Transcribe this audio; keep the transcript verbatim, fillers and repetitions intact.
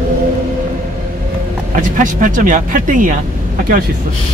아직 팔십팔 점이야. 팔 땡이야. 합격할 수 있어.